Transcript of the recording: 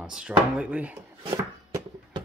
Strong lately.